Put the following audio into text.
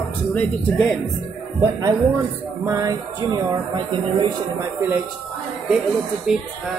Related to games, but I want my junior, my generation in my village, they a little bit.